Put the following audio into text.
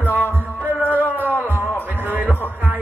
รอรอรอรอไม่เคยรอใคร